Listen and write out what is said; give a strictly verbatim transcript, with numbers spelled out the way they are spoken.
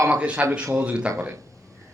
আমাকে সার্বিক সহযোগিতা করে।